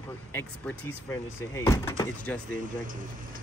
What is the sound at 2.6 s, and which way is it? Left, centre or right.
Speech, right.